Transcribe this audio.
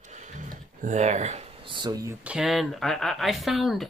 There. So you can, I found